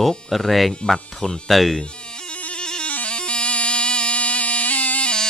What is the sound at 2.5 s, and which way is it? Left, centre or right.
Music, left.